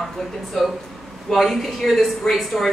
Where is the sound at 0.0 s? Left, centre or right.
Centre.